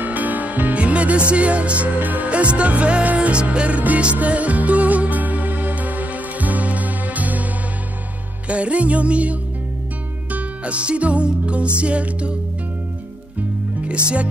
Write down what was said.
Y me decías, esta vez perdiste tú. Cariño mío, ha sido un concierto que se ha